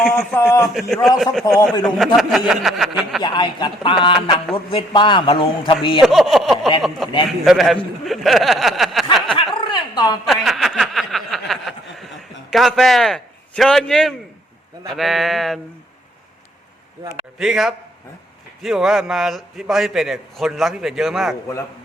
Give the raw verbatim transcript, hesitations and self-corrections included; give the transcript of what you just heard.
ซอขี่รอสพอไปลงทะเบียน เห็นยายกับตานั่งรถเวสป้ามาลงทะเบียนแดนแดน แดน ขันขันเรื่องต่อไป กาแฟเชิญยิ้มคะแนนพี่ครับ พี่บอกว่ามาที่บ้านพี่เป็ดเนี่ยคนรักพี่เป็ดเยอะมาก โอ้คนรัก